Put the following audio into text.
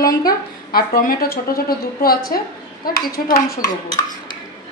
লঙ্কা আর tomato ছোট ছোট দুটো আছে, তার কিছুটা অংশ দেবো।